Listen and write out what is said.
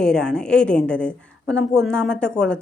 പേരാണ് എഴുതേണ്ടത്. അപ്പോൾ നമുക്ക് ഒന്നാമത്തെ കോളത്തിൽ.